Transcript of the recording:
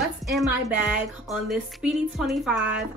What's in my bag on this Speedy 25?